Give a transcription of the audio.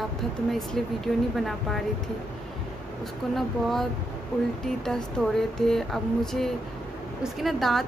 था तो मैं इसलिए वीडियो नहीं बना पा रही थी। उसको ना बहुत उल्टी दस्त हो रहे थे। अब मुझे उसके ना दांत।